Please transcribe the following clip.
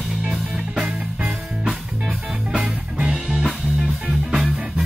(no speech)